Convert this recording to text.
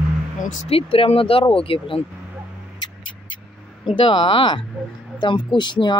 Он спит прямо на дороге, блин. Да, там вкусняшки.